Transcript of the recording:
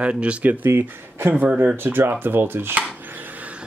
Ahead and just get the converter to drop the voltage.